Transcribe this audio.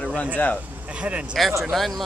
It runs out. A head ends After 9 months.